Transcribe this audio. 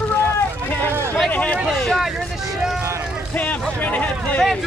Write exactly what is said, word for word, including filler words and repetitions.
Pam, straight ahead, please. You're in the shot. Pam, straight ahead, please.